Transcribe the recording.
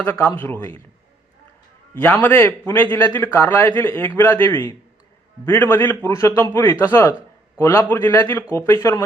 काम सुरू होईल. यामध्ये पुणे जिल्ह्यातील कार्ला येथील एकविरा देवी, बीडमधील पुरुषोत्तमपुरी तसंच कोल्हापूर जिल्ह्यातील कोपेश्वर.